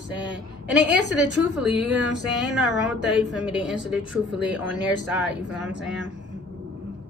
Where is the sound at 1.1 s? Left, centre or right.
Centre.